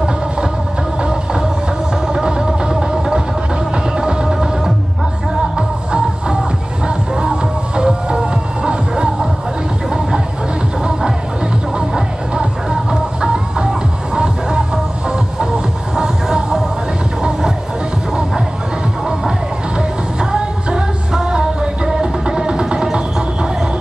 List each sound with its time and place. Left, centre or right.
2.1 s music: centre
10.8 s music: centre
16.0 s music: centre
20.2 s music: centre